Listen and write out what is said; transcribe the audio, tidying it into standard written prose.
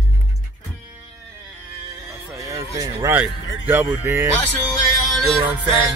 I say everything right. Double din. You know what I'm saying?